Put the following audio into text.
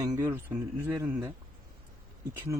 Görürsünüz üzerinde 2.